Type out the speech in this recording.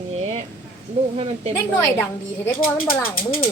อย่างเงี้ยลูกให้มันเต็ม เด็กหน่อยดังดีเถอะได้เพราะว่ามันบล้างมือ